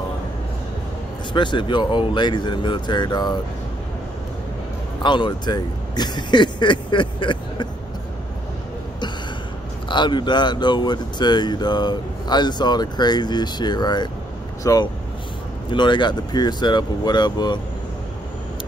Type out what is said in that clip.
Especially if your old ladies in the military, dog. I don't know what to tell you. I do not know what to tell you, dog. I just saw the craziest shit, right? So, you know, they got the pier set up or whatever.